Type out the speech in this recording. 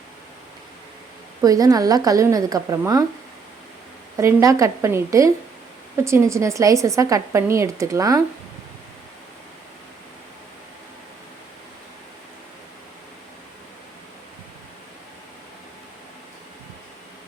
இப்போ இதை நல்லா கழுவுனதுக்கப்புறமா ரெண்டாக கட் பண்ணிவிட்டு இப்போ சின்ன சின்ன ஸ்லைசஸாக கட் பண்ணி எடுத்துக்கலாம்.